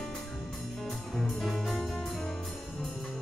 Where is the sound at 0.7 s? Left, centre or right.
Centre.